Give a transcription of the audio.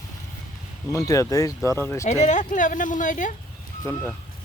মনটা দেশ ধরার এটা রাখলে হবে না মনে হয় এটা। কোনটা?